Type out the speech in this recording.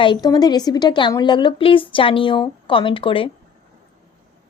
তোমাদের রেসিপিটা কেমন লাগলো প্লিজ জানিও কমেন্ট করে।